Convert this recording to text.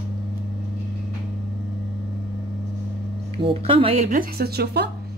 وبقاو معايا البنات حتى تشوفوا.